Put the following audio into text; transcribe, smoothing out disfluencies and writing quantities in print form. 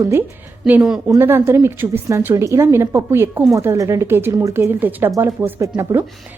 ఉంది. నేను ఉన్నదాంతోనే మీకు చూపిస్తున్నాను చూడండి. ఇలా మినపప్పు ఎక్కువ మోతాదులో 2 కేజీలు 3 కేజీలు తెచ్చి డబ్బాలో పోసి పెట్టినప్పుడు